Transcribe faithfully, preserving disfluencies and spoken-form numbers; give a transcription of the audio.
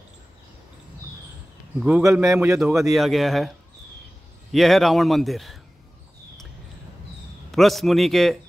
Google में मुझे धोखा दिया गया है। यह है रावण मंदिर, पुलस्त्य मुनि के।